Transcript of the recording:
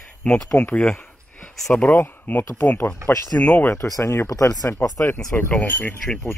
Мотопомпу я собрал. Мотопомпа почти новая, то есть они ее пытались сами поставить на свою колонку, у них ничего не получилось.